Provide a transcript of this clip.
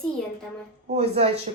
Пацієнтами. Ой, зайчик.